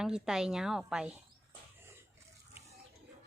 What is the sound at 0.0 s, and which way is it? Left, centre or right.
A woman's voice, centre.